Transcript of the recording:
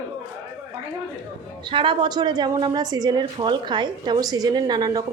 সারা বছরে যেমন আমরা সিজনের ফল খাই, তেমন সিজনের নানান রকম।